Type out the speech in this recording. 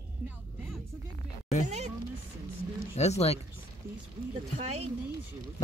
Now that's a good Isn't it? That's like The tide.